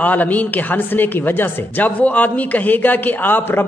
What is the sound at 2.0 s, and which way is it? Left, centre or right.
A woman's voice, left.